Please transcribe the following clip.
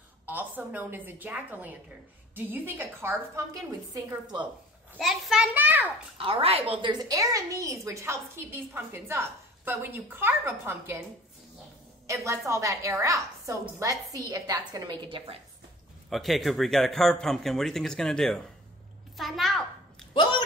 Also known as a jack-o'-lantern. Do you think a carved pumpkin would sink or float? Let's find out. All right, well, there's air in these, which helps keep these pumpkins up. But when you carve a pumpkin, it lets all that air out. So let's see if that's going to make a difference. Okay, Cooper, you got a carved pumpkin. What do you think it's going to do? Find out. Whoa, whoa,